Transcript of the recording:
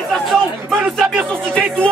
Mano, sabe, eu sou sujeito.